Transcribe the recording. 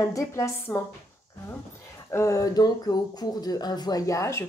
Un déplacement, hein. Donc au cours d'un voyage.